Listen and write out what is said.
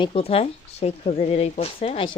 কোথায় সেই খোঁজে বেরোই পড়ছে। আইসা।